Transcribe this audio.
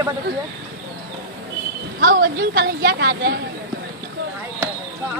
हाँ, अर्जुन कलैया खाते हैं।